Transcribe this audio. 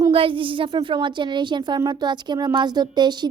Guys, this is Afran from our channel Asian Farmer. তো আজকে আমরা মাছ ধরতে এসেছি।